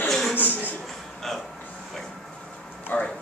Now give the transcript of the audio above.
Oh, wait. All right.